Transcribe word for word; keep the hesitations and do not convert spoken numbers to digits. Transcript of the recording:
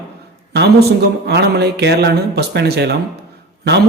நாமூர் சுங்கம், Anaimalai, கேரளான்னு bus பயணம் செய்யலாம். நாமூர்.